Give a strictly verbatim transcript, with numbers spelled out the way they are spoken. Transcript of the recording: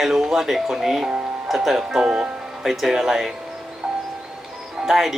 รู้ว่าเด็กคนนี้จะเติบโตไปเจออะไร ได้ดี